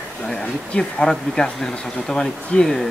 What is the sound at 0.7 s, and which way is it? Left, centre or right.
Speech, centre.